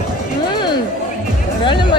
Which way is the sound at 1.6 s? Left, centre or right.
Centre.